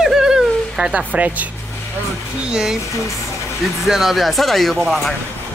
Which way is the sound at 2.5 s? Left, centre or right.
Centre.